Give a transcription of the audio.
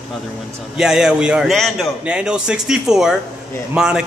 Other ones on that. Yeah, we are. Nando. Nando 64. Yeah. Monica.